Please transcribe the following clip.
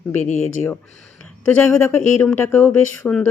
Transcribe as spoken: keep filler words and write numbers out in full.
বেরিয়ে যেও। তো যাই হোক, দেখো এই রুমটাকেও বেশ সুন্দর।